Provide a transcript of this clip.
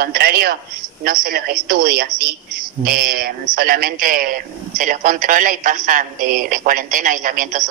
Contrario, no se los estudia, ¿sí? Solamente se los controla y pasan de cuarentena a aislamiento.